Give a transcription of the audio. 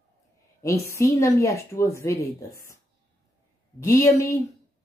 Ensina-me as tuas veredas. Guia-me.